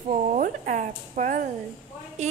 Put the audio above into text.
For apple.